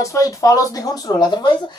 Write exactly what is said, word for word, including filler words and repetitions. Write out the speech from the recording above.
That's why it follows the Hund's rule. Otherwise,